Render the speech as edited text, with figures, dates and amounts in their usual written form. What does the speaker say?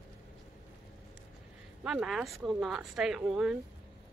My mask will not stay on.